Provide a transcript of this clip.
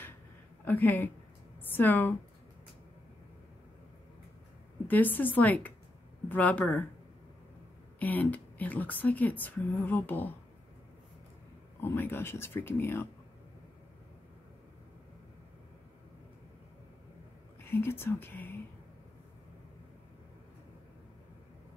Okay, so this is like rubber and it looks like it's removable. Oh my gosh, it's freaking me out. I think it's okay.